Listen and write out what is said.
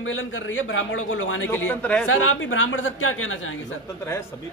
सम्मेलन कर रही है ब्राह्मणों को लुभाने के लिए। सर आप भी ब्राह्मण सर क्या कहना चाहेंगे सर? लोकतंत्र है, सभी।